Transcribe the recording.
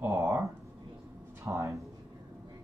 R time.